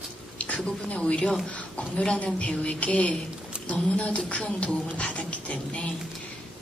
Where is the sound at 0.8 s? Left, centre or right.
Left.